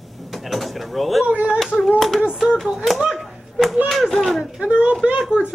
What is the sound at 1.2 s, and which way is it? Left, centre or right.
Speech, right.